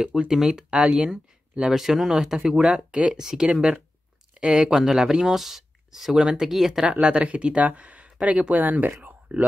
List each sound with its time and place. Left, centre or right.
0.1 s speech: centre
3.2 s speech: centre
6.9 s speech: right
9.0 s a sound: right